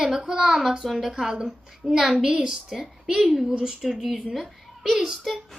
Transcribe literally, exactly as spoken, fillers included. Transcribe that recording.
Nineme kola almak zorunda kaldım. Ninem bir içti, bir buruşturdu yüzünü, bir içti.